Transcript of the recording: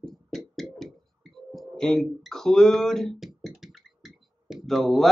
Include the